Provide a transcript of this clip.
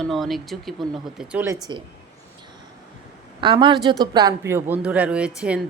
অনেক ঝুঁকিপূর্ণ হতে চলেছে। আমার যত প্রাণপ্রিয় বন্ধুরা রয়েছেন,